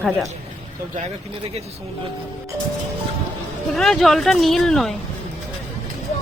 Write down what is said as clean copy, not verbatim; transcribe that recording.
যাক। সব জায়গা কিনে রেখেছে সমুদ্রের। এখানে জলটা নীল নয়।